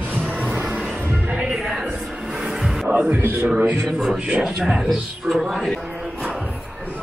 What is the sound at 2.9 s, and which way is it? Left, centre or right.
Speech, right.